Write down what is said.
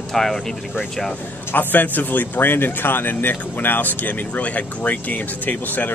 Tyler. He did a great job. Offensively, Brandon Cotton and Nick Winowski, I mean, really had great games. A table setter.